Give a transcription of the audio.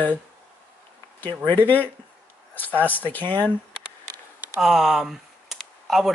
Get rid of it as fast as they can. I would